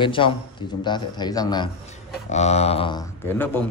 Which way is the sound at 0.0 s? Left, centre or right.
Centre.